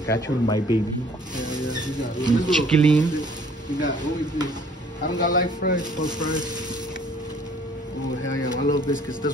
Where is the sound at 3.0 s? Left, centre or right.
Centre.